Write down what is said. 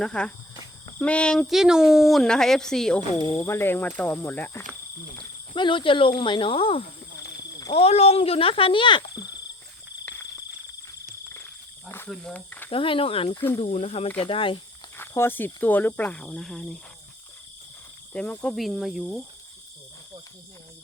นะคะ แมงจีนูนนะคะ FC โอ้โหแมลงมาต่อหมดแล้ว ไม่รู้จะลงไหมเนาะโอ้ลงอยู่นะคะเนี่ย อันขึ้นเลย แล้วให้น้องอันขึ้นดูนะคะ มันจะได้พอ10ตัวหรือเปล่านะคะนี่ แต่มันก็บินมาอยู่